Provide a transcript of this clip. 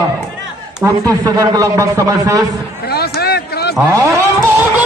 29 second के लगभग समय शेष। और।